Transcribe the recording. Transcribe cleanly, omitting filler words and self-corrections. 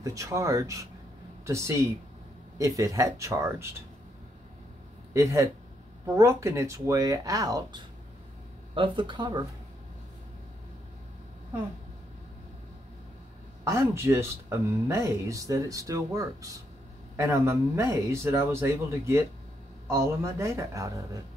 The charge to see if it had charged. It had broken its way out of the cover. Huh. I'm just amazed that it still works. And I'm amazed that I was able to get all of my data out of it.